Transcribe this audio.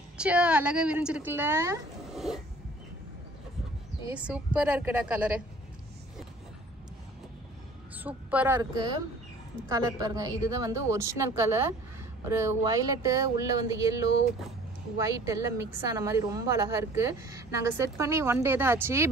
அழகா விரிஞ்சிருக்குல்ல. ஏ சூப்பரா இருக்குடா கலரு, சூப்பரா இருக்கு கலர் பாருங்க. இதுதான் வந்து ஒரிஜினல் கலர். ஒரு வயலட்டு, உள்ள வந்து எல்லோ ஒயிட் எல்லாம் மிக்ஸ் ஆன மாதிரி ரொம்ப அழகா இருக்கு. நாங்க செட் பண்ணி ஒன் டே தான் ஆச்சு.